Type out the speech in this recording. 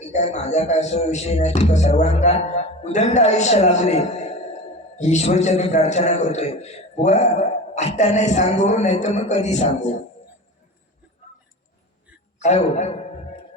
काय माझा काय असो विषय नाही, तुका सर्वांना उदंड आयुष्य लाभले ही ईश्वरचरणी प्रार्थना करतोय. बुवा, आता नाही सांगू, नाही तर मग कधी सांगू? काय हो?